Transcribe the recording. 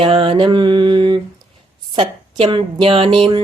ध्यानम्। सत्यं ज्ञाने।